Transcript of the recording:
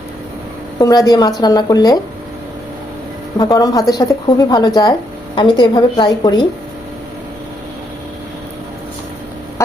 কুমড়া দিয়ে মাছ রান্না করলে গরম ভাতের সাথে খুবই ভালো যায়। আমি তো এভাবে প্রায় করি।